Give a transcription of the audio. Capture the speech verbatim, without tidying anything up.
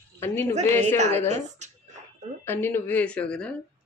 అన్నీ నువ్వే వేసావు కదా, అన్నీ నువ్వే వేసావు కదా.